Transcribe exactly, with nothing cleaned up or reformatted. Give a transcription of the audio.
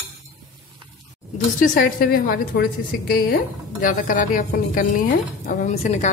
दूसरी साइड से भी हमारी थोड़ी सी सिक गई है, ज़्यादा करारी आपको नहीं करनी है। अब हम इसे निकाल।